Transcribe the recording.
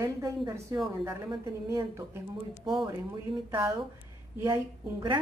De inversión en darle mantenimiento es muy pobre, es muy limitado y hay un gran